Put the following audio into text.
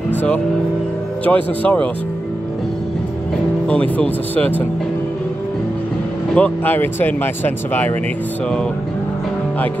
So, joys and sorrows. Only fools are certain. But I retain my sense of irony, so I can.